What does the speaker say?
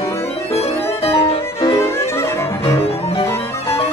(no speech)